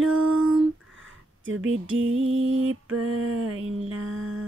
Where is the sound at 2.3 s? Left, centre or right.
Right.